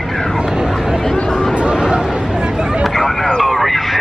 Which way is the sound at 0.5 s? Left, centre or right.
Centre.